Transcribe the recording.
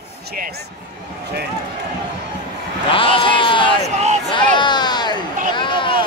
Cheers. Schön. Nein! Nein!